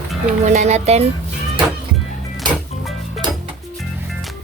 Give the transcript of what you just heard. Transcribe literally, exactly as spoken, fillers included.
Ano muna natin.